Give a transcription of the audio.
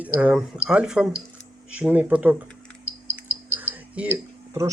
Альфа, щільний поток. І трошки.